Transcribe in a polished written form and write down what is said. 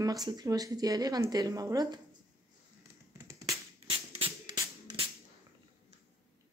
ما غسلت الوجه ديالي غندير الماء ورد.